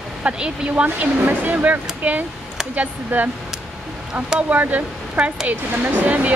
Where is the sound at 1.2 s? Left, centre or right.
Right.